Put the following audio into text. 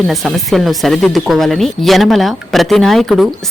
సమస్యలను సరిదిద్దుకోవాలని యనమల ప్రతి నాయకుడు.